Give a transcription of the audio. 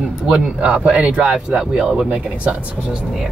Wouldn't put any drive to that wheel. It wouldn't make any sense because it was in the air.